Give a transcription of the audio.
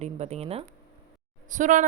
அப்படின்னு பார்த்தீங்கன்னா சுரானா.